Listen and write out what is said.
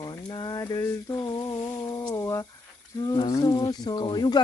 나를 도와 주소서.